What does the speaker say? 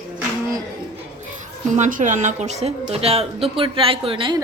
মাংস রান্না করছে, তো এটা দুপুরে ট্রাই করে নাই।